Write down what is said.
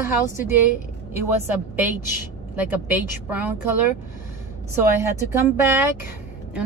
House today, it was a beige, like a beige brown color. So I had to come back.